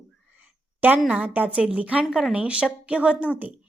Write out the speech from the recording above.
त्यांना त्याचे लिखाण करणे शक्य होत नव्हते.